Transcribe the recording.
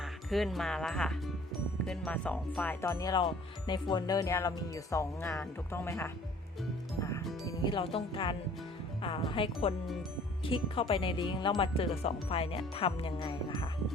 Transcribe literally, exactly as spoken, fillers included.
ขึ้นมาแล้วค่ะ ขึ้นมา สอง ไฟล์ ตอนนี้เราในโฟลเดอร์เนี้ยเรามีอยู่ สอง งานถูกต้องไหมคะ ทีนี้เราต้องการ ให้คนคลิกเข้าไปในลิงก์แล้วมาเจอ สอง ไฟล์เนี้ยทำยังไงนะคะ